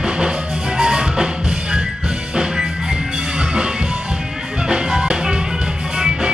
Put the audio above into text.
(no speech)